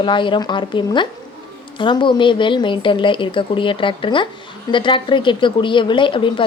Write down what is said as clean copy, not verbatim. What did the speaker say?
900 RPMங்க. ரொம்பவுமே வெல் மெயின்டைனில் இருக்கக்கூடிய டிராக்டருங்க. இந்த டிராக்டர் கேட்கக்கூடிய விலை அப்படின்னு.